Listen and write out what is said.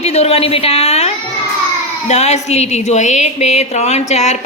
દોરવાની બેટા? 10 લીટી. જો, 1, 2, 3, 4.